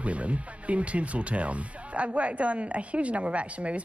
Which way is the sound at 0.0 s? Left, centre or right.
Right.